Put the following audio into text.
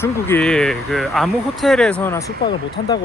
중국이 그 아무 호텔에서나 숙박을 못 한다고.